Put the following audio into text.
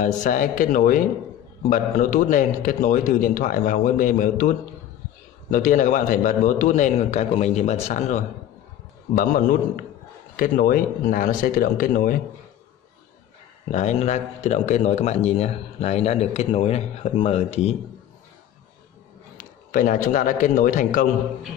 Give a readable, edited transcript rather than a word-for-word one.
Sẽ kết nối, bật Bluetooth lên, kết nối từ điện thoại vào USB Bluetooth. Đầu tiên là các bạn phải bật Bluetooth lên, cái của mình thì bật sẵn rồi. Bấm vào nút kết nối là nó sẽ tự động kết nối. Đấy, nó đã tự động kết nối, các bạn nhìn nhá. Đấy, đã được kết nối này, hơi mờ tí. Vậy là chúng ta đã kết nối thành công.